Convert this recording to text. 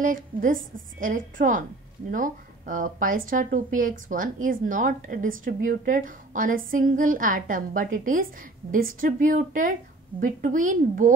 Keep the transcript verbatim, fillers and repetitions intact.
This electron, you know, uh, pi star two p x one is not distributed on a single atom, but it is distributed between both.